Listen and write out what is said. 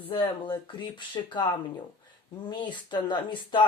Земле кріпше камню, міста.